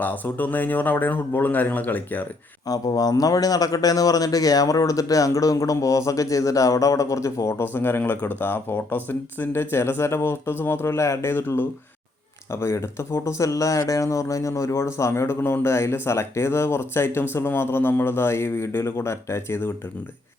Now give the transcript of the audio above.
Class വിട്ട് വന്നു കഴിഞ്ഞാൽ പറഞ്ഞാൽ അവിടെയാണ് ഫുട്ബോളും കാര്യങ്ങളൊക്കെ കളിക്കാറ്. അപ്പോൾ വന്ന വഴി നടക്കട്ടെ എന്ന് പറഞ്ഞിട്ട് ക്യാമറ എടുത്തിട്ട് അങ്ങോട്ടും ഇങ്ങോട്ടും പോസൊക്കെ ചെയ്തിട്ട് അവിടെ അവിടെ കുറച്ച് ഫോട്ടോസും കാര്യങ്ങളൊക്കെ എടുത്തു. ആ ഫോട്ടോസിന്റെ ചില ചില ഫോട്ടോസ് മാത്രമല്ല ആഡ് ചെയ്തിട്ടുള്ളൂ. അപ്പോൾ എടുത്ത ഫോട്ടോസ് എല്ലാം ആഡ് ചെയ്യണമെന്ന് പറഞ്ഞു കഴിഞ്ഞാൽ ഒരുപാട് സമയം എടുക്കണതുകൊണ്ട് അതിൽ സെലക്ട് ചെയ്ത കുറച്ച് ഐറ്റംസുകൾ മാത്രം നമ്മളിതാ ഈ വീഡിയോയിൽ കൂടെ അറ്റാച്ച് ചെയ്ത് വിട്ടിട്ടുണ്ട്.